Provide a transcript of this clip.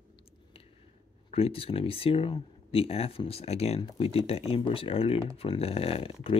Grid is going to be 0. The azimuth, again, we did that inverse earlier from the grid.